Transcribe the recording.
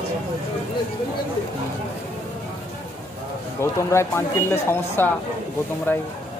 গৌতম রায় পান কিনলে সমস্যা, গৌতম রায়।